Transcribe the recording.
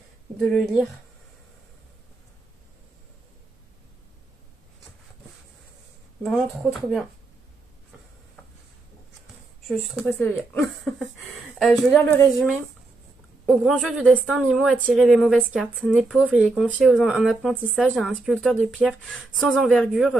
De le lire. Vraiment trop trop bien. Je suis trop pressée de le lire. Je vais lire le résumé. Au grand jeu du destin, Mimo a tiré les mauvaises cartes. Né pauvre, il est confié un apprentissage à un sculpteur de pierre sans envergure.